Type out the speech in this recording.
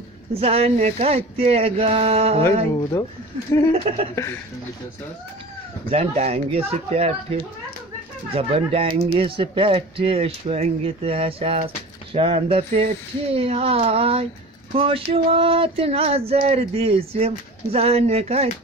زانہِ کتہِ گاے۔ زن ڈنگِس پٮ۪ٹھ، زبن ڈنگِس پٮ۪ٹھ شۄنٛگِتھ ہساس شاندٕ پیٚٹھۍ آے۔ ہوش وات نظر دِژِم زانہِ کتہِ۔